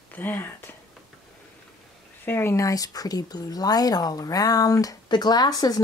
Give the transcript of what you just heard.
That. Very nice, pretty blue light all around. The glass is